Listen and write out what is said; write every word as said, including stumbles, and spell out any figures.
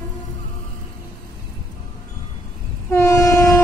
(no speech)